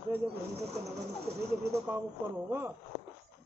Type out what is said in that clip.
जब यहीं से चलेगा नीचे से, जब ये तो काम ऊपर होगा।